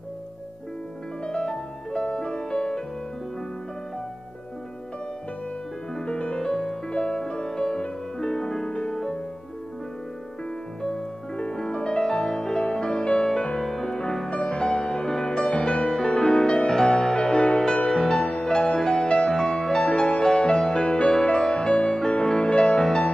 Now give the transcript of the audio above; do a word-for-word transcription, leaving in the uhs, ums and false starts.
(no speech)